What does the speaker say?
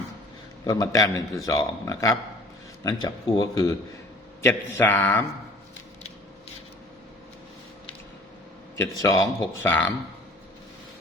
3ลดมาแต้มหนึ่งคือ2นะครับ นั้นจับคู่ก็คือ 7 3 7 2 6 3